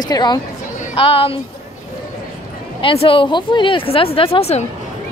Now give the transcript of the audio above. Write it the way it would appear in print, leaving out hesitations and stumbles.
Get it wrong. And so hopefully it is, because that's awesome.